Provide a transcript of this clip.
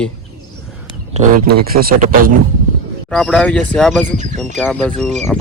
તો એ રીતનું કંઈક છે સેટઅપ આજનું. આપણે આવી જશે આ બાજુ, કેમ કે આ બાજુ.